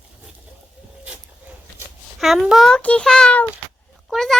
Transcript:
হাম্বু কি খাও? করে।